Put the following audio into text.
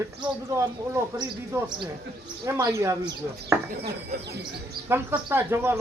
એટલો બધો આમ ઓલો કરી દીધો છે ને, એમાં એ આવી ગયો. કલકત્તા જવાનો.